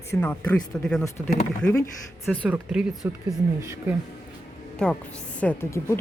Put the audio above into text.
Ціна 399 гривень, це 43% знижки. Так, все, тоді буду.